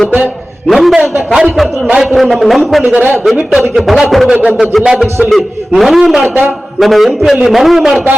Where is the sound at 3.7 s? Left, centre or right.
Centre.